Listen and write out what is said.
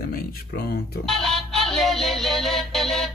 Pronto.